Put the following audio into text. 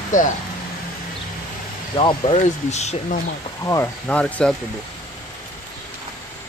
That. Y'all birds be shitting on my car. Not acceptable.